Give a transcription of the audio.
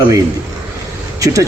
అయింది. చిట్ట.